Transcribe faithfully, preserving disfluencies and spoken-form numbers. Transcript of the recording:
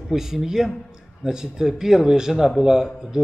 По семье, значит, первая жена была.